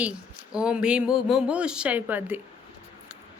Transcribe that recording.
ఓం Bheem boom bush అయిపోద్ది.